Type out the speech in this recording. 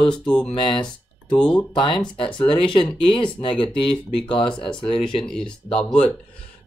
To mass 2 times acceleration is negative because acceleration is downward.